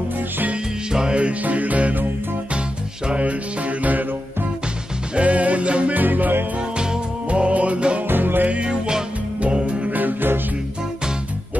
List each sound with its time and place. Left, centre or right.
0.9 s music: right
1.4 s music: right
3.1 s music: right
5.1 s music: right
5.9 s music: right
7.2 s music: right
8.1 s music: right
8.5 s music: right
9.9 s music: right